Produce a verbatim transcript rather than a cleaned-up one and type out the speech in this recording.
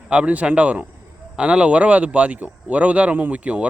அப்படின்னு சண்டை வரும். அதனால் உறவை அது பாதிக்கும். உறவு தான் ரொம்ப முக்கியம்.